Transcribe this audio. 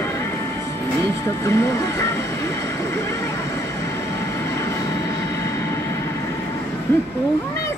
君一つも。おめ。